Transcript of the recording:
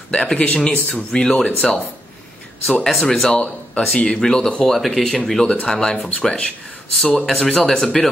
The application needs to reload itself. So as a result, see, reload the whole application, reload the timeline from scratch. So as a result, there's a bit of